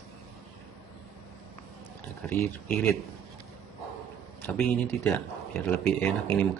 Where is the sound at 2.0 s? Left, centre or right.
Centre.